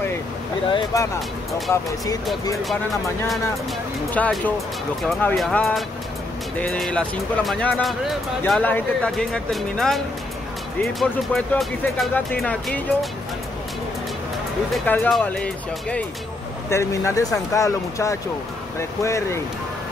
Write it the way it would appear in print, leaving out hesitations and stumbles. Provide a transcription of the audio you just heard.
Mira, pana, los cafecitos aquí el pana en la mañana, muchachos, los que van a viajar desde las 5 de la mañana, ya la gente está aquí en el terminal. Y por supuesto aquí se carga Tinaquillo y se carga Valencia, ¿ok? Terminal de San Carlos, muchachos, recuerden.